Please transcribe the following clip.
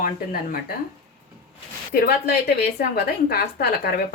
బాగుంటుంది అనమాట. తిరువాతలో అయితే వేసాం కదా, ఇంకాస్త అలా కరివేపాకు.